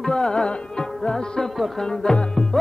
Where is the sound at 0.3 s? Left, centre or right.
Centre.